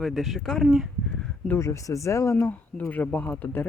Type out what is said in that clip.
Види шикарні, дуже все зелено, дуже багато дерев.